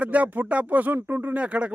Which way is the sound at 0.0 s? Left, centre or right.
Centre.